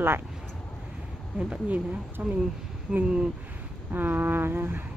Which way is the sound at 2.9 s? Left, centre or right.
Centre.